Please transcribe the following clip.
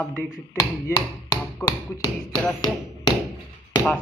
आप देख सकते हैं ये आपको कुछ इस तरह से।